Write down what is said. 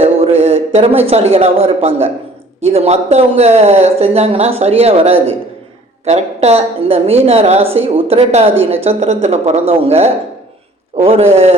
ஒரு திறமைசாலிகளாகவும் இருப்பாங்க. இது மற்றவங்க செஞ்சாங்கன்னா சரியாக வராது. கரெக்டாக இந்த மீன ராசி உத்திரட்டாதி நட்சத்திரத்தில் பிறந்தவங்க ஒரு